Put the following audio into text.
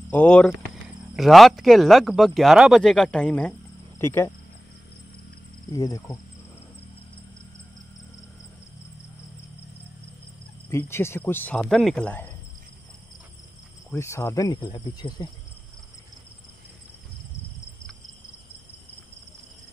और रात के लगभग 11 बजे का टाइम है, ठीक है। ये देखो पीछे से कोई साधन निकला है, कोई साधन निकला है पीछे से।